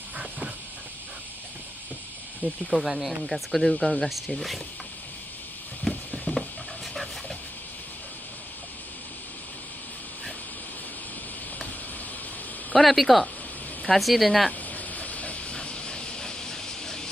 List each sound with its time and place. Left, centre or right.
2.4 s speech: right
2.8 s speech: centre
5.9 s a sound: centre
12.7 s speech: centre
14.7 s a sound: left
15.5 s steam: left